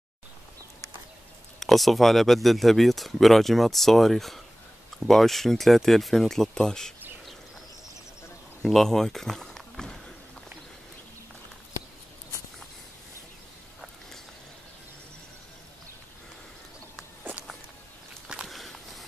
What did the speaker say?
قصف على بلدة الهبيط براجمات الصواريخ 24/3/2013. الله أكبر.